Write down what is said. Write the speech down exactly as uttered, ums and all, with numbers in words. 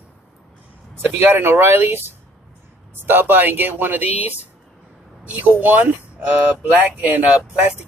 So if you got an O'Reilly's, stop by and get one of these. Eagle One, uh, black and uh, plastic.